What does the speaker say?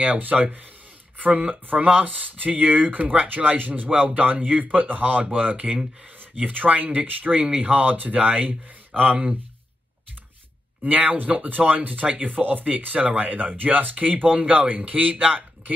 else. So from us to you, congratulations, well done. You've put the hard work in. You've trained extremely hard today. Now's not the time to take your foot off the accelerator, though. Just keep on going. Keep that.